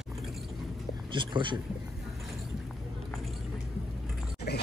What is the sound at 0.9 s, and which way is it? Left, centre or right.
Speech, centre.